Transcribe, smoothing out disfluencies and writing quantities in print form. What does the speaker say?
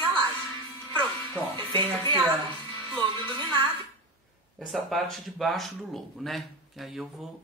A laje. Pronto. Então, tem aqui criado, logo iluminado. Essa parte de baixo do logo, né? Que aí eu vou